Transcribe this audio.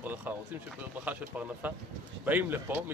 ברכה, רוצים ברכה של פרנסה, באים לפה.